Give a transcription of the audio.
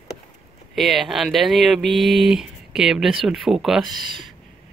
Yeah, and then you'll be, okay, if this would focus.